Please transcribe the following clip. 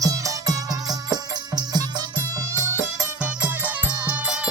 (no speech)